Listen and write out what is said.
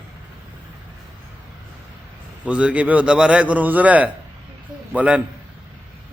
হুজুর কি বেহুদা মারে কোন হুজুরে? বলেন।